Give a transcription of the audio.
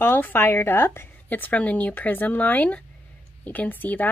All Fired Up. It's from the new Prism line. You can see that.